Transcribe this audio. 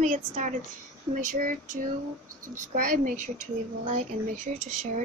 We get started, make sure to subscribe, make sure to leave a like, and make sure to share.